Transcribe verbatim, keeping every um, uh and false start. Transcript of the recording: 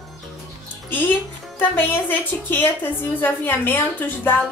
E também as etiquetas e os aviamentos da